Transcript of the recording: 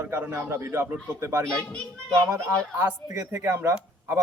কারণে আমরা video upload করতে পারি নাই। তো আমার আজ থেকে আমরা আবার।